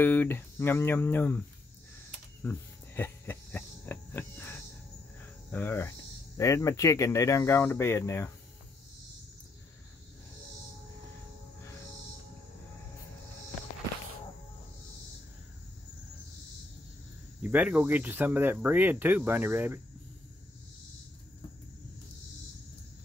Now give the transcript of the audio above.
Food. Yum, yum, yum. All right. There's my chicken. They done gone to bed now. You better go get you some of that bread too, Bunny Rabbit.